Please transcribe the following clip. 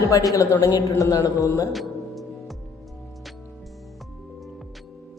പരിപാടികൾ തുടങ്ങിയിട്ടുണ്ടെന്നാണ് തോന്നുന്നത്.